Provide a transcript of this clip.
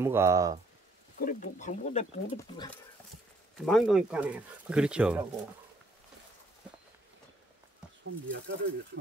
나무가. 그래, 뭐, 많이 놓으니까네. 그렇죠. 손.